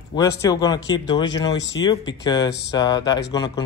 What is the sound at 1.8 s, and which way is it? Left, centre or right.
Speech, centre.